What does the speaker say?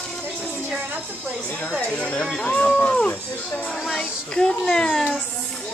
They're just tearing up the place. They are tearing everything up, aren't they? Oh my goodness.